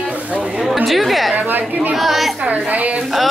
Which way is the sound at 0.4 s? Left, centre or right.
Right.